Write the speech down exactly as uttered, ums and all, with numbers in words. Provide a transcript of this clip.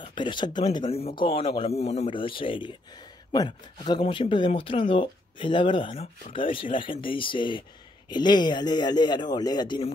Pero exactamente con el mismo cono, con los mismos números de serie. Bueno, acá como siempre demostrando la verdad, ¿no? Porque a veces la gente dice, lea, lea, lea, no, lea tiene